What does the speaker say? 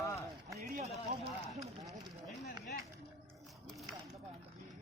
அது. என்ன இருக்கு?